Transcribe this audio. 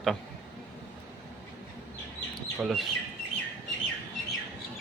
Ito. Nicholas.